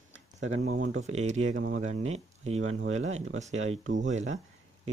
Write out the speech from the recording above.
Second moment of area එක මම ගන්නෙ I1 හොයලා, ඊට පස්සේ I2 හොයලා.